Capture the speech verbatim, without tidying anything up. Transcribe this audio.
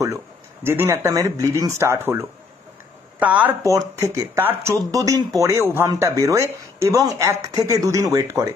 হলো, যেদিন একটা মেয়ের ব্লিডিং স্টার্ট হলো, তারপর থেকে তার চোদ্দ দিন পরে ওভামটা বেরোয় এবং এক থেকে দুদিন ওয়েট করে।